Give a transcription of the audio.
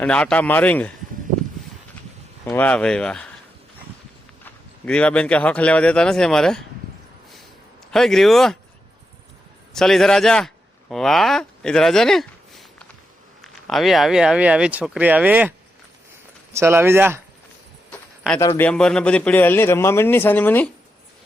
અને આટા મારિંગ. વાહ ભાઈ વાહ. ગ્રીવાબેન કે હક લેવા દેતા નથી અમારે. હે ગ્રીવ, ચલ ઇધર આજા. વાહ, ઇધર આજા ને. આવી આવી આવી આવી છોકરી આવી. ચલ આવી જા. આ તારું ડેમ્બર ને બધી પીડી હેલ નહીં રમવા માંડ નહીં સાની મની.